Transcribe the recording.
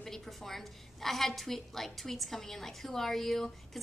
Everybody performed. I had tweets coming in like, "Who are you?" Because